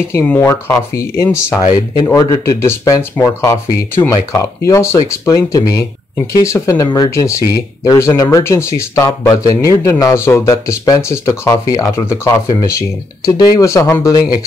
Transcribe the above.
Making more coffee inside in order to dispense more coffee to my cup. He also explained to me, in case of an emergency, there is an emergency stop button near the nozzle that dispenses the coffee out of the coffee machine. Today was a humbling